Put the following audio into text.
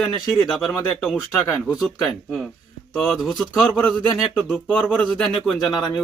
সিঁড়ি ধাপের মধ্যে একটা উষ্ঠা খান, হুচুত খান, তো হুচুত খাওয়ার পরে যদি আপনি একটু দুঃখ পাওয়ার পরে যদি আপনি কোন জানার আমি।